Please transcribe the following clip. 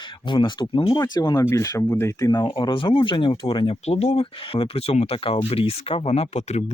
В наступному році вона більше буде йти на розгалудження, утворення плодових, але при цьому така обрізка, вона потребує.